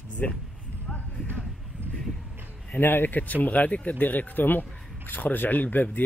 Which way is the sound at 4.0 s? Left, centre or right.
Left.